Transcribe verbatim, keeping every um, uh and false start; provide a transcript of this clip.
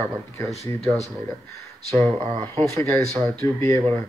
Because he does need it. So uh, hopefully, guys, uh, do be able to.